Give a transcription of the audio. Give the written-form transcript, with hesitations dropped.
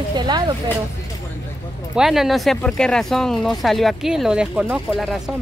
Este lado, pero bueno, no sé por qué razón no salió aquí, lo desconozco la razón.